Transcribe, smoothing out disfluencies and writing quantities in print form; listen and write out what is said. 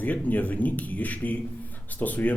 Odpowiednie wyniki, jeśli stosujemy.